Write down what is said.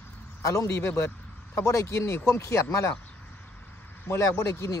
อารมณ์ดีไปเบิด ถ้าบ่ได้กินนี่ความเครียดมาแล้ว มื้อแรกบ่ได้กินนี่